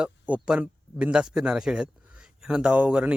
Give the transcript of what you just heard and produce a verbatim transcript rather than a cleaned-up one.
Open बिंदास फिरणाऱ्या शेळ्या आहेत. यांना दावा वगैरे नाही.